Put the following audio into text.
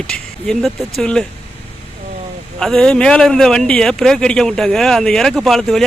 என்னத்தை சொல்லு, அது மேலே இருந்த வண்டியை பிரேக் அடிக்க விட்டாங்க. அந்த இறக்கு பாலத்து வழியாக.